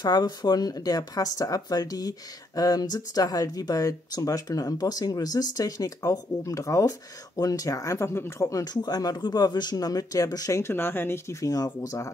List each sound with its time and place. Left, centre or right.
0.0 s speech: left
8.1 s speech: left
8.8 s speech: left
10.6 s speech: left
11.4 s speech: left